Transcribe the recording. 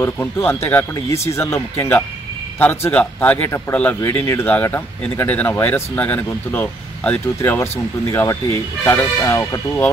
కోరుకుంటూ, అంతేకాకుండా ఈ సీజన్లో ముఖ్యంగా తరచుగా తాగేటప్పుడల్లా వేడి నీళ్లు తాగటం, ఎందుకంటే ఏదైనా వైరస్ ఉన్నా కానీ గొంతులో అది 2-3 అవర్స్ ఉంటుంది కాబట్టి ఒక 2 అవర్స్.